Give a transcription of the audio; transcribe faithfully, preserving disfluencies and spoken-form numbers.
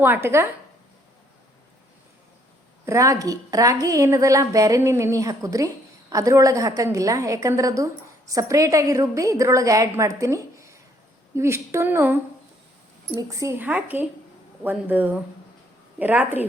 ವಾಟ್ಗ ರಾಗಿ ರಾಗಿ ಏನದಲ್ಲ ಬ್ಯಾರೆನೇ ನೆನೆ ಹಾಕುದ್ರಿ, ಅದ್ರೊಳಗೆ ಹಾಕಂಗಿಲ್ಲ. ಯಾಕಂದ್ರೆ ಅದು ಸಪ್ರೇಟಾಗಿ ರುಬ್ಬಿ ಇದ್ರೊಳಗೆ ಆ್ಯಡ್ ಮಾಡ್ತೀನಿ. ಇವಿಷ್ಟನ್ನು ಮಿಕ್ಸಿ ಹಾಕಿ ಒಂದು ರಾತ್ರಿ.